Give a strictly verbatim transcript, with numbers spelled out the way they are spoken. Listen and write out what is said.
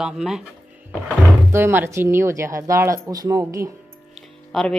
काम में तो हमारा चीनी हो जाए, दाल उसमें होगी। और।